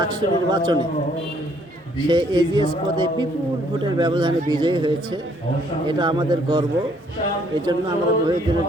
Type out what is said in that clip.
ডাকসু নির্বাচনে সে এজিএস পদে বিপুল ভোটের ব্যবধানে বিজয়ী হয়েছে। এটা আমাদের গর্ব। এই জন্য আমরা মহিউদ্দিনের।